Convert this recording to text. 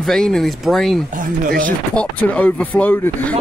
Vein in his brain. It's just popped and overflowed.